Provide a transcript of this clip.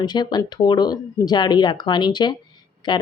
છે, પણ થોડો જાડી રાખવાની છે. કારણ